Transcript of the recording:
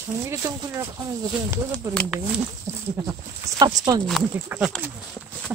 장미리 덩굴이라고 하면서 그냥 뜯어버리면 되겠네. 사촌이니까.